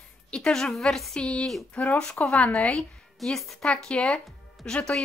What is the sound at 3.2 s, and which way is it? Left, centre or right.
Speech, centre.